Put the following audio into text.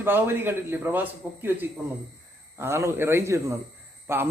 ബാഹുബലി കണ്ടിട്ടില്ലേ, പ്രഭാസ് പൊക്കി വെച്ച് കൊന്നത്, അതാണ് റേഞ്ച് കിട്ടുന്നത്. അപ്പം.